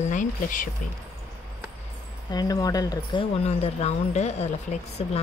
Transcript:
9 plus shipping. ரெண்டு model இருக்குது. ஒன்று வந்து ரவுண்டு, அதில் ஃப்ளெக்சிபிளான.